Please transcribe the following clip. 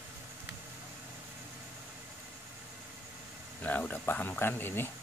Nah, udah paham kan ini?